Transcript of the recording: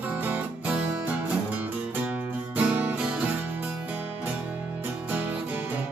(no speech)